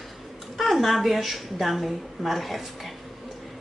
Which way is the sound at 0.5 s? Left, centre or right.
Centre.